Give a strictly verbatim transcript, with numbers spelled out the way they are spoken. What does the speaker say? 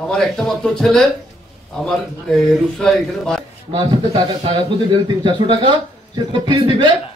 আমার একটা মাত্র ছেলে, আমার রূপসা এখানে মার সাথে টাকা টাকা খুঁজে দিলে তিন চারশো টাকা সে কোথেকে দিবে?